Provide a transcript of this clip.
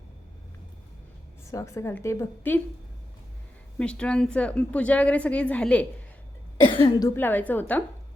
Socks घालते भक्ती. मिस्टरांचं पूजा वगैरे सगळी झाले, धूप लावायचं होतं.